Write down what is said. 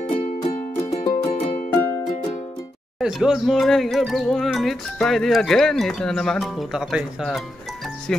Yes, good morning everyone. It's Friday again. Ito na naman, punta tayo sa